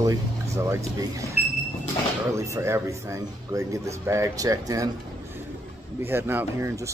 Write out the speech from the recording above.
Because I like to be early for everything. Go ahead and get this bag checked in. I'll be heading out here in just